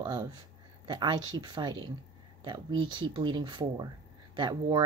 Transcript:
Of, that I keep fighting, that we keep bleeding for, that war.